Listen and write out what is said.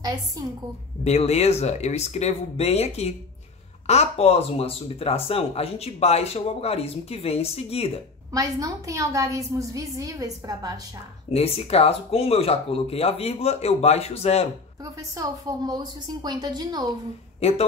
É 5. Beleza, eu escrevo bem aqui. Após uma subtração, a gente baixa o algarismo que vem em seguida. Mas não tem algarismos visíveis para baixar. Nesse caso, como eu já coloquei a vírgula, eu baixo 0. Professor, formou-se o 50 de novo. Então,